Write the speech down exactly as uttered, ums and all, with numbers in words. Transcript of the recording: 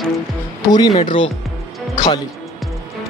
पूरी मेट्रो खाली।